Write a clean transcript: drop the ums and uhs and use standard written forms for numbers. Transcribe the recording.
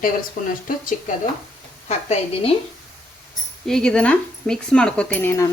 Table ಸ್ಪೂನಷ್ಟು ಚಿಕ್ಕದು ಹಾಕ್ತಾಯಿದ್ದೀನಿ. ಈಗ ಇದನ್ನು ಮಿಕ್ಸ್ ಮಾಡ್ಕೋತೀನಿ ನಾನು.